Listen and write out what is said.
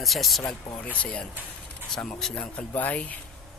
Ancestral Forest. Ayan. Kasama ko sila Uncle Bay.